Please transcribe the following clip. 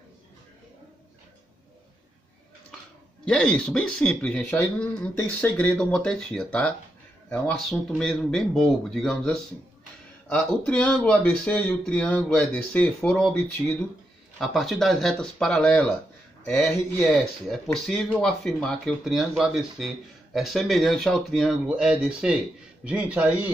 E é isso, bem simples, gente. Aí não tem segredo homotetia, tá? É um assunto mesmo bem bobo, digamos assim. O triângulo ABC e o triângulo EDC foram obtidos a partir das retas paralelas R e S. É possível afirmar que o triângulo ABC é semelhante ao triângulo EDC? Gente, aí